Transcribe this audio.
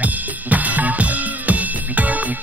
(no speech)